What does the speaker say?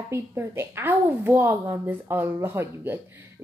Happy birthday. I will vlog on this a lot, you guys.